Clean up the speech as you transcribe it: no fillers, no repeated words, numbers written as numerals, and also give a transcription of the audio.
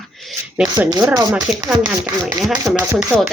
ในส่วนนี้เรามาเช็คพลังงานกันหน่อยนะคะสำหรับคนโสด